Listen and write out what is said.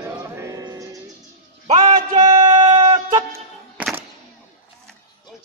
बाजो।